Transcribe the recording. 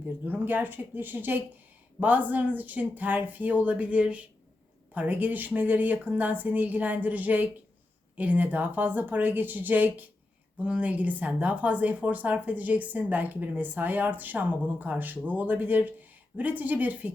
Bir durum gerçekleşecek. Bazılarınız için terfi olabilir. Para gelişmeleri yakından seni ilgilendirecek. Eline daha fazla para geçecek. Bununla ilgili sen daha fazla efor sarf edeceksin. Belki bir mesai artışı ama bunun karşılığı olabilir. Üretici bir fikir.